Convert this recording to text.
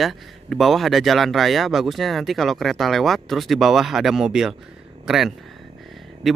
Ya, di bawah ada jalan raya, bagusnya nanti kalau kereta lewat, terus di bawah ada mobil. Keren. Di